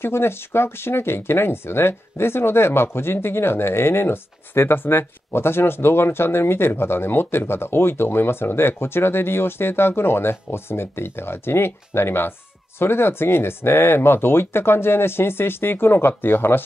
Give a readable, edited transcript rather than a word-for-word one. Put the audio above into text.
局ね、宿泊しなきゃいけないんですよね。ですので、まあ個人的にはね、ANA のステータスね、私の動画のチャンネル見てる方はね、持ってる方多いと思いますので、こちらで利用していただくのがね、おすすめっていった感じになります。それでは次にですね、まあどういった感じでね、申請していくのかっていう話。